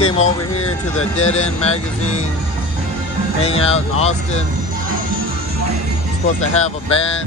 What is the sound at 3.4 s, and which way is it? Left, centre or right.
Music, centre.